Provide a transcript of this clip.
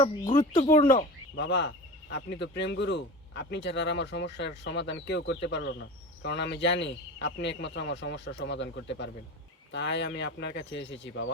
গুরুত্বপূর্ণ। বাবা, আপনি তো প্রেম গুরু, আপনি ছাড়া আর আমার সমস্যার সমাধান কেউ করতে পারলো না। কারণ আমি জানি আপনি একমাত্র আমার সমস্যার সমাধান করতে পারবেন, তাই আমি আপনার কাছে এসেছি বাবা।